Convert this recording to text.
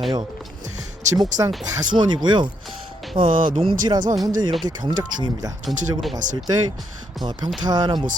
지목상 과수원이고요. 농지라서 현재 이렇게 경작 중입니다. 전체적으로 봤을 때 평탄한 모습.